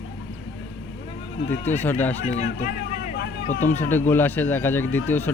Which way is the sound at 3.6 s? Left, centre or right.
Centre.